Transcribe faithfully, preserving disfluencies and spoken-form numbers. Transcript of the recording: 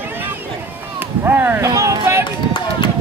Come on, baby.